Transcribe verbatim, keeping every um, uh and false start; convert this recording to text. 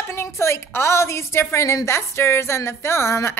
Happening to like all these different investors on the film.